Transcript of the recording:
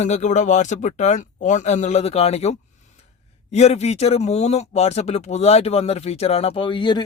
നിങ്ങൾക്ക് ഇവിടെ WhatsApp turn on എന്നുള്ളത് കാണിക്കും. ഈ ഒരു ഫീച്ചർ മൂന്നും വാട്സപ്പിൽ പുതുതായിട്ട് വന്നൊരു ഫീച്ചറാണ്. അപ്പോൾ ഈ ഒരു